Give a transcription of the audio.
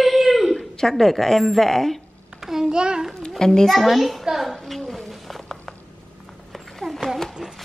Chắc để các em vẽ. And this one.